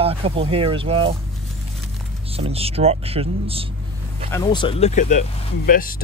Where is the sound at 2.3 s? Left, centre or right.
Centre.